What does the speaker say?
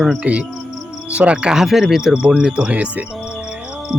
ঘটনাটি সূরা কাহাফের ভিতর বর্ণিত হয়েছে।